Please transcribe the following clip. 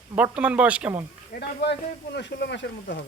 বর্তমান বয়স কেমন? এটার বয়স এই 15-16 মাসের মতো হবে।